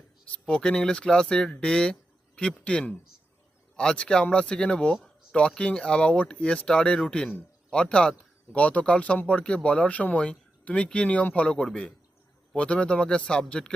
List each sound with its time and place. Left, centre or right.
0.3 s speech: centre